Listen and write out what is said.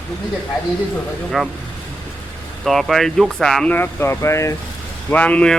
ยุคนี้จะขายดีที่สุดแล้วยุค ครับ ต่อไปยุค3นะครับ ต่อไป วางมือ